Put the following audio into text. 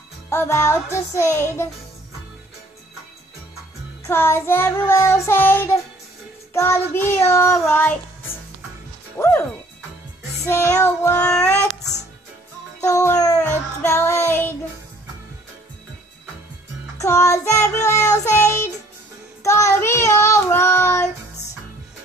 About the seed. 'Cause every little seed gonna be alright. Woo! Say a word, the word spelling. 'Cause every little seed gonna be alright.